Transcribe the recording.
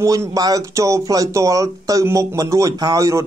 មួយបើកចូលផ្លូវទាល់ទៅមុខមិនរួច ហើយរថ